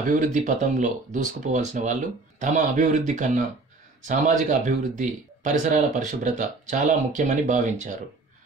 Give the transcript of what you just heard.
అభివృద్ధి పథంలో దూసుకుపోవాల్సిన వాళ్ళు తమ అభివృద్ధి కన్నా సామాజిక అభివృద్ధి, పరిసరాల పరిశుభ్రత చాలా ముఖ్యమని భావించారు.